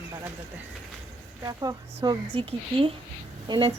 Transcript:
বারান্দাতে। দেখো সবজি কি কি এনেছে।